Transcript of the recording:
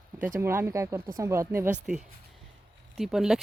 त्याच्यामुळे आम्ही काय करतो, सांभाळत नाही बसती ती पण लक्ष.